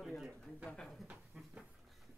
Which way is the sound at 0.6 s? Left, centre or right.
Centre.